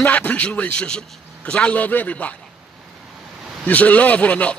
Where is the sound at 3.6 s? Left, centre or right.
Left.